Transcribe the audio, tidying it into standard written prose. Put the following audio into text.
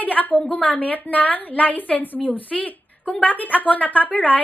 Pwede akong gumamit ng licensed music. Kung bakit ako na-copyright.